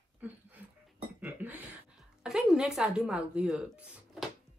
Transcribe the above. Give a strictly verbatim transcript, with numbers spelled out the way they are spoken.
I think next I do my lips.